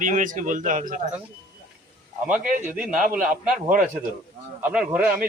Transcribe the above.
বিএমএইচকে বলতে হবে সেটা। আমাকে যদি না বলে, আপনার ঘর আছে ধরুন, আপনার ঘরে আমি।